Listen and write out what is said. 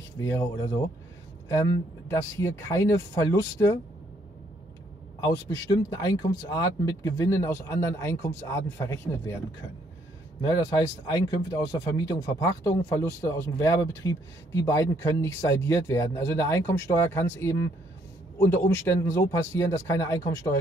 Wäre oder so, dass hier keine Verluste aus bestimmten Einkunftsarten mit Gewinnen aus anderen Einkunftsarten verrechnet werden können. Ne, das heißt, Einkünfte aus der Vermietung, Verpachtung, Verluste aus dem Gewerbebetrieb, die beiden können nicht saldiert werden. Also in der Einkommensteuer kann es eben unter Umständen so passieren, dass keine Einkommensteuer